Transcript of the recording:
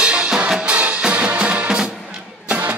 (no speech)